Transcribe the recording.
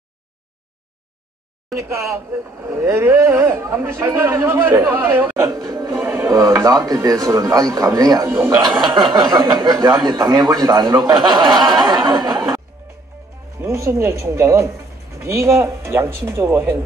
예. 나한테 비해서는 아직 감정이 안 좋은 거야. 내한테 당해보지도 않아놓고. 윤석열 총장은 네가 양심적으로 한.